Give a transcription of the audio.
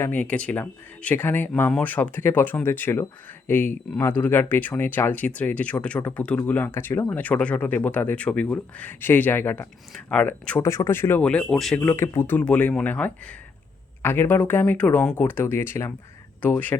আমি এঁকেছিলাম, সেখানে মাম্মার সবথেকে পছন্দের ছিল এই মা দুর্গার পেছনে চালচিত্রে যে ছোটো ছোটো পুতুলগুলো আঁকা ছিল, মানে ছোটো ছোটো দেবতাদের ছবিগুলো, সেই জায়গাটা। আর ছোটো ছোটো ছিল বলে ওর সেগুলোকে পুতুল বলেই মনে হয়। আগেরবার ওকে আমি একটু রঙ করতেও দিয়েছিলাম, তো সেটা।